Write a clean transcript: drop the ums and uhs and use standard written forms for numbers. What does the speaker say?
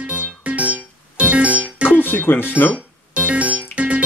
Cool sequence, no?